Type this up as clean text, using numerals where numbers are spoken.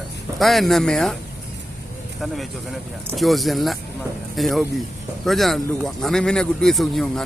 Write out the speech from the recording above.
တားရဲ့နာမည်က တန်းနာမည်ကျော်စင်လက်ဗျာ။ ကျော်စင်လက်။ ဒီမှာဗျာ။ အေးဟုတ်ပြီ။ပြောကြတယ်လူကငါနဲ့မင်းနဲ့ကိုတွေ့ဆုံခြင်းကိုငါ။